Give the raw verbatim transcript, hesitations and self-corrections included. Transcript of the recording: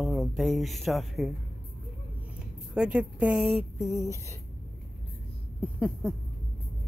Little baby stuff here. For the babies.